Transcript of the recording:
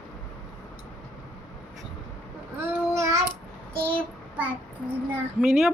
মিনিও।